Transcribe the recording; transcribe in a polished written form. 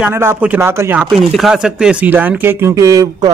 Channel आपको चलाकर यहाँ पे नहीं दिखा सकते सी लाइन के, क्योंकि।